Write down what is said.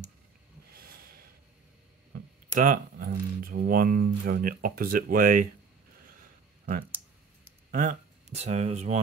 Like that, and one going the opposite way. Like that. So there's one.